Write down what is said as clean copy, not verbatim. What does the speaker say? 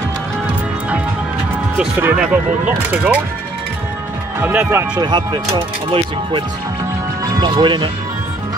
Just for the inevitable not to go. I've never actually had this. Oh, I'm losing quids. Not going in it.